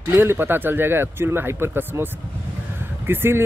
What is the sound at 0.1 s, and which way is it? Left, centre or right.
Speech, right.